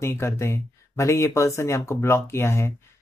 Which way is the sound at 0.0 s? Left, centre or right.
Left.